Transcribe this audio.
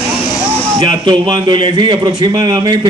Ya tomándole allí aproximadamente.